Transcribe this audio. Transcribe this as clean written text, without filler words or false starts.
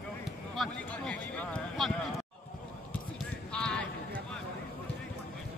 1, 1.